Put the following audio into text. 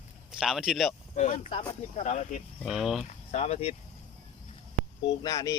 3 อาทิตย์แล้ว ประมาณ 3 อาทิตย์ครับ 3 อาทิตย์ อ๋อ 3 อาทิตย์ ปลูกหน้านี่